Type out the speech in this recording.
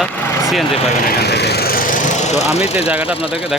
CNG পাবেন এখান থেকে। তো আমি যে জায়গাটা আপনাদেরকে।